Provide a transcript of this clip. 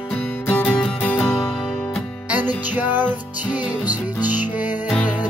And a jar of tears he'd shed.